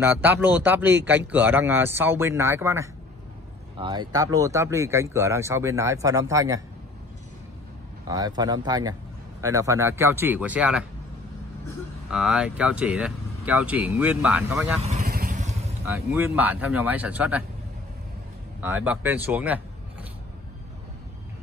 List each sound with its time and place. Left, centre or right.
0.0 s speech: centre
8.1 s speech: centre
12.1 s speech: centre
14.8 s vehicle: right
15.8 s speech: centre
18.6 s speech: centre